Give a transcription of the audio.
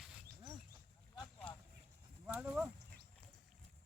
Jual tu.